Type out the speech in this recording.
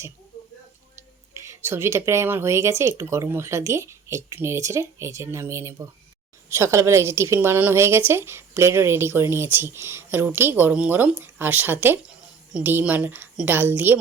সবজিটা প্রায় আমার হয়ে গেছে, একটু গরম মশলা দিয়ে একটু নেড়ে চেড়ে এই যে নামিয়ে নেব। সকালবেলা এই যে টিফিন বানানো হয়ে গেছে, প্লেটও রেডি করে নিয়েছি। রুটি গরম গরম আর সাথে ডিম আর ডাল দিয়ে।